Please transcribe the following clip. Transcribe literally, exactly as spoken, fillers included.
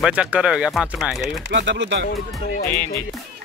भाई चक्कर हो गया, पांच में आ गया। तीन जी।